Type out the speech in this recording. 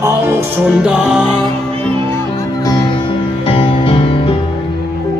Auch schon da.